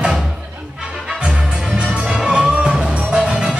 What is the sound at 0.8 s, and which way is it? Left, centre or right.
Music, centre.